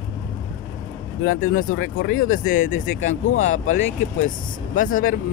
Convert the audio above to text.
Durante nuestro recorrido desde Cancún a Palenque, pues vas a ver